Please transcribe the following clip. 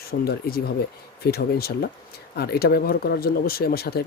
সুন্দর ইজিভাবে ফিট হবে ইনশাল্লাহ। আর এটা ব্যবহার করার জন্য অবশ্যই আমার সাথে।